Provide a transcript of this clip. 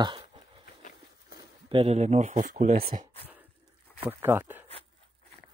Perele nu au fost culese. Păcat.